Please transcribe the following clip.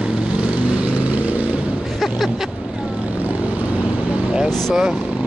Essa.